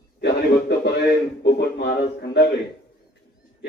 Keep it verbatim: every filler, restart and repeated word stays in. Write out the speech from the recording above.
ते हरिभक्तपरायण पोपट महाराज खंडागळे.